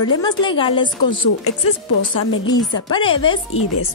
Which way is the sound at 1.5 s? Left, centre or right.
Left.